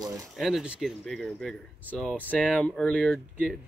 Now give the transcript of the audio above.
And they're just getting bigger and bigger. So Sam earlier